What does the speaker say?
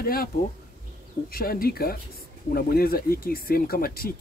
Baada ya hapo ukishaandika unabonyeza hiki sehemu kama tick.